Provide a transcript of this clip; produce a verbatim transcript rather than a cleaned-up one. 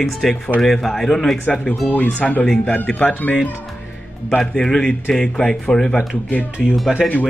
Things take forever. I don't know exactly who is handling that department, but they really take like forever to get to you. But anyway.